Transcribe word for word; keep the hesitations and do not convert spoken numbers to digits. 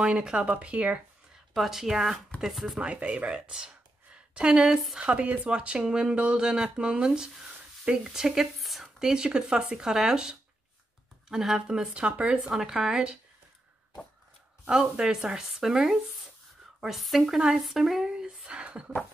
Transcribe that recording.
Join a club up here. But yeah, this is my favorite. Tennis, hubby is watching Wimbledon at the moment. Big tickets. These you could fussy cut out and have them as toppers on a card. Oh, there's our swimmers, or synchronized swimmers.